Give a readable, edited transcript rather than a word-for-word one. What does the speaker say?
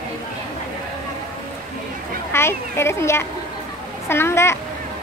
Hai, Dede Senja. Seneng nggak?